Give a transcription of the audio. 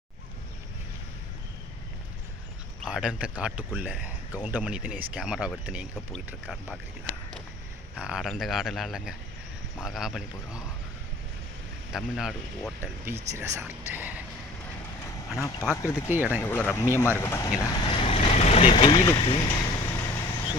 அடர்ந்த காட்டுக்குள்ளே கவுண்டமணி தினேஷ் கேமரா எடுத்துன்னு எங்கே போயிட்டுருக்கான்னு பார்க்குறீங்களா? அடர்ந்த காடெல்லாம் இல்லைங்க, Mahabalipuram Tamil Nadu hotel beach resort. ஆனால் பார்க்குறதுக்கே இடம் எவ்வளோ ரம்மியமாக இருக்குது பார்த்தீங்களா? இந்த வெயிலுக்கு.